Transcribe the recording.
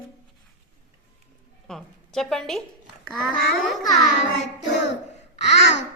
చెప్పండి. కాకు కావత్తు. ఆ.